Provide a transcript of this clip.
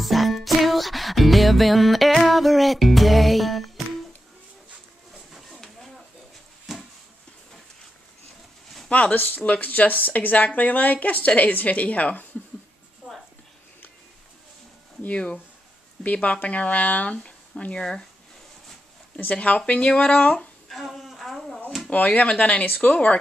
I do, living every day. Wow, this looks just exactly like yesterday's video. What? You bebopping around on your... Is it helping you at all? I don't know. Well, you haven't done any schoolwork.